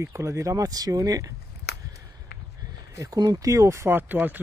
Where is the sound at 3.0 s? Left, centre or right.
Right.